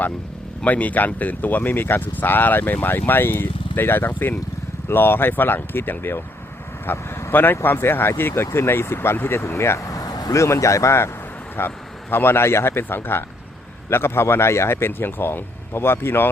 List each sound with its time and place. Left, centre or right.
0.6 s speech: left
11.6 s speech: left